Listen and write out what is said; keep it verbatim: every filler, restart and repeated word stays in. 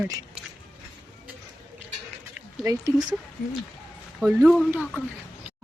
ನೋಡಿ, ಲೈಟಿಂಗ್ಸು ಅಲ್ಲೂ ಒಂದು ಹಾಕೋರೆ.